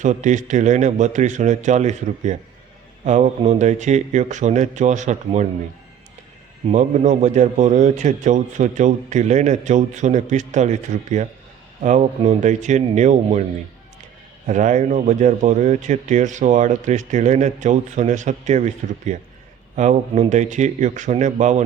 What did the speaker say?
130થી લઈને 3240 રૂપિયા. આવક નોંધાઈ છે 164 મણની. મગનો બજાર ભાવ રહ્યો છે 1414થી લઈને 1445 રૂપિયા. આવક નોંધાઈ છે 90 મણની. રાયનો બજાર ભાવ રહ્યો છે 1338થી લઈને 1427 રૂપિયા. આવક નોંધાઈ છે 152.